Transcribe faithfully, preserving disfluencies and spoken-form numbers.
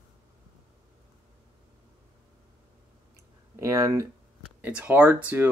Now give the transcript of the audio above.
And it's hard to